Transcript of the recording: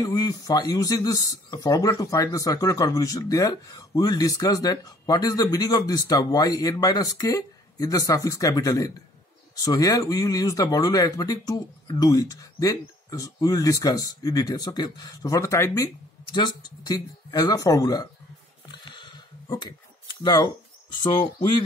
We using this formula to find the circular convolution, there we will discuss that what is the meaning of this term yn minus k in the suffix capital N. So here we will use the modular arithmetic to do it. Then we will discuss in details. Okay. So for the time being, just think as a formula. Okay. Now, so we